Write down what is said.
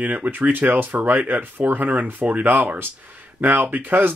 Unit, which retails for right at $440. Now, because